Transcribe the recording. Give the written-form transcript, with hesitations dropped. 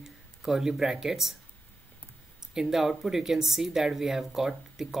curly brackets. In the output you can see that we have got the